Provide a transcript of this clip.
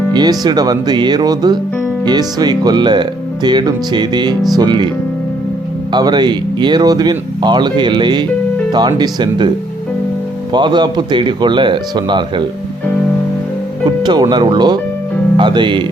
இயேசுவிடம் வந்து ஏரோது இயேசுவை கொல்ல தேடும் செய்தியை சொல்லி அவரை ஏரோதுவின் ஆளுகை எல்லையை தாண்டி சென்று பாதுகாப்பு தேடிக்கொள்ள சொன்னார்கள். குற்ற உணர்வுள்ளோ அதை